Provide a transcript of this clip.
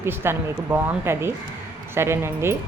చూపిస్తాను మీకు, బాగుంటుంది. సరేనండి.